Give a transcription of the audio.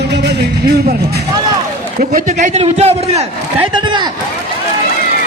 பாருங்க, கொஞ்சம் கைத்தட்டி உற்சாகப்படுத்துங்க, கை தட்டுங்க.